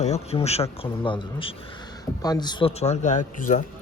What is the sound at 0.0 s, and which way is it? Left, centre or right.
Speech, centre.